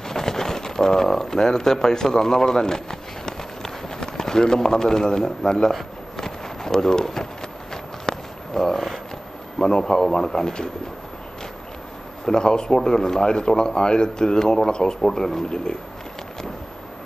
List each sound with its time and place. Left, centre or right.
0.0 s a sound: centre
7.7 s walk: centre
9.6 s speech: centre
12.3 s speech: centre